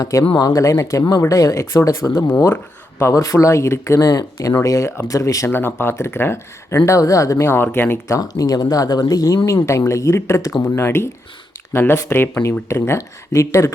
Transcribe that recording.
Gem வாங்கலை. ஏன்னா கெம்மை விட எக்ஸோடஸ் வந்து மோர் பவர்ஃபுல்லாக இருக்குதுன்னு என்னுடைய அப்சர்வேஷனில் நான் பார்த்துருக்குறேன். ரெண்டாவது அதுவுமே ஆர்கானிக் தான். நீங்கள் வந்து அதை வந்து ஈவினிங் டைமில் இருட்டுறதுக்கு முன்னாடி நல்லா ஸ்ப்ரே பண்ணி விட்டுருங்க. லிட்டருக்கு.